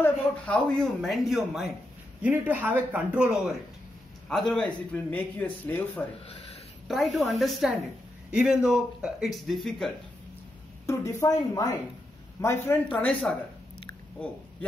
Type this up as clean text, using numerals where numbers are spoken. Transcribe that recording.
About how you mend your mind. You need to have a control over it. Otherwise, it will make you a slave for it. Try to understand it, even though it's difficult. To define mind, my friend Pranay Sagar. Oh, yeah.